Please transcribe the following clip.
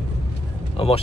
I'm watching.